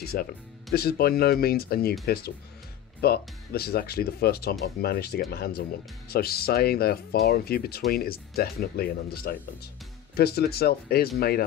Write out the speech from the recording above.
This is by no means a new pistol, but this is actually the first time I've managed to get my hands on one, so saying they are far and few between is definitely an understatement. The pistol itself is made out